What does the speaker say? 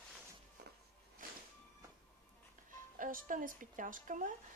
Штани з підтяжками.